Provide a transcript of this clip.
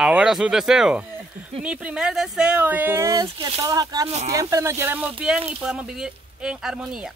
Ahora su deseo. Mi primer deseo es que todos acá siempre nos llevemos bien y podamos vivir en armonía.